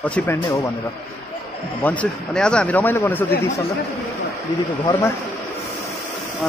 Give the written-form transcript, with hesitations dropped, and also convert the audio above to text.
Achievement नै हो भनेर भन्छु। अनि आज हामी रमाइलो गर्नेछौँ दिदीसँग, दिदीको घरमा।